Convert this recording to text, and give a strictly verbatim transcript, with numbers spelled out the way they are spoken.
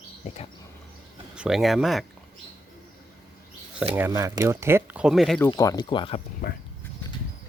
นี่ครับ สวยงามมาก สวยงามมาก เดี๋ยว test โคมมีดให้ดูก่อนดีกว่าครับมา